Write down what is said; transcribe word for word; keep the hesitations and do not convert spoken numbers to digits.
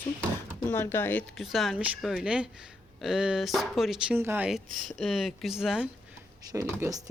Bunlar gayet güzelmiş böyle. E, spor için gayet e, güzel. Şöyle göstereyim.